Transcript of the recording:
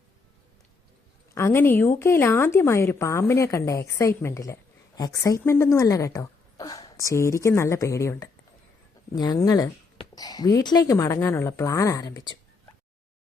അങ്ങനെ UKയിൽ ആദ്യമായൊരു പാമ്പിനെ കണ്ട എക്സൈറ്റ്മെൻറ്റിൽ, എക്സൈറ്റ്മെന്റ് ഒന്നുമല്ല കേട്ടോ, ശരിക്കും നല്ല പേടിയുണ്ട്. ഞങ്ങൾ വീട്ടിലേക്ക് മടങ്ങാനുള്ള പ്ലാൻ ആരംഭിച്ചു.